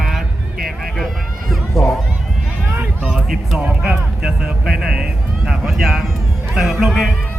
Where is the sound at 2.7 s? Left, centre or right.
Right.